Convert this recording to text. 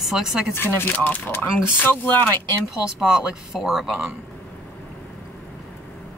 This looks like it's gonna be awful. I'm so glad I impulse bought like 4 of them.